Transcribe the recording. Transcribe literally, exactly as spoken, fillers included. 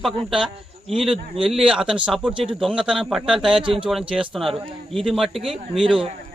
తప్పకుండా వీళ్ళు వెళ్ళి అతను సపోర్ట్ చేసి దొంగతనం పట్టాలు తయారు చేయించుకోవడం చేస్తున్నారు. ఇది మట్టుకి మీరు.